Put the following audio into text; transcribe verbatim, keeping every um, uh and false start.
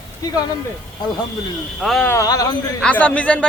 কি কো আনন্দে? আলহামদুলিল্লাহ। আলহামদুলিল্লাহ। আচ্ছা মিজান ভাই।